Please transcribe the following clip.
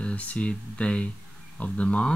See day of the month.